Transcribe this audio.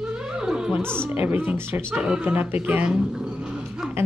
Once everything starts to open up again. And